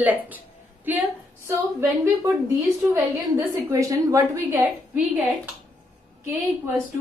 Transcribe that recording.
Left. Clear? So when we put these two values in this equation, what we get? We get K equals to